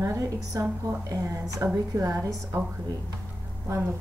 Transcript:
Another example is orbicularis oculi, one of